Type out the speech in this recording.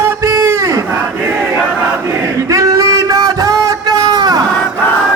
দিল্লি না ঢাকা।